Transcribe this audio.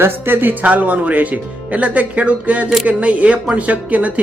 રસ્તેથી ચાલવાનું રહેશે. એટલે તે ખેડૂત કહે છે કે નહીં, એ પણ શક્ય નથી.